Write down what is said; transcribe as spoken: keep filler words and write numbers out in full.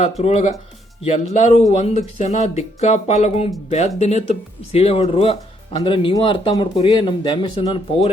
ಅದ್ರೊಳಗೆ ಎಲ್ಲರೂ ಒಂದು ಕ್ಷಣ ದಿಕ್ಕಾಪಾಲಗ ಬೆದ್ದ ನಿಂತು ಸೀಳೆ ಹೊಡ್ರು. ಅಂದ್ರೆ ನೀವು ಅರ್ಥ ಮಾಡ್ಕೊರಿ ನಮ್ಮ ದ್ಯಾಮೇಶ್ ಪವರ್.